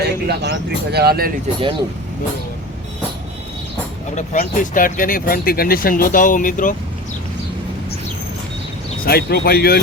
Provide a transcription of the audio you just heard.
1,38,000 હાલેલી છે, જેન્યુઇન. બરોબર. આપણે ફ્રન્ટથી સ્ટાર્ટ કરીએ. ફ્રન્ટથી કન્ડિશન જોતા હો મિત્રો. સાઈડ પ્રોફાઇલ જોઈ.